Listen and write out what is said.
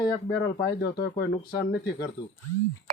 એક બેરલ પાઈ દો તો કોઈ નુકસાન નથી કરતું.